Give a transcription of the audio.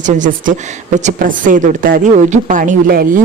Just വെച്ച് press ചെയ്ത് കൊടുത്താൽ മതി. ഒരു പണിയില്ല.